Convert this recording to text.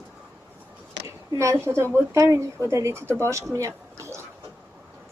Надо потом будет память удалить, а то бабушка меня.